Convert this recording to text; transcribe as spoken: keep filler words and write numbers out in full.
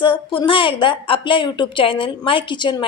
पुन्हा एकदा आपल्या YouTube channel my kitchen.